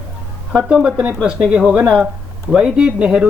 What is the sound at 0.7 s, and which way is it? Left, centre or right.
Speech, centre.